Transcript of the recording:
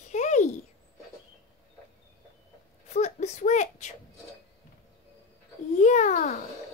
Okay. Flip the switch. Yeah.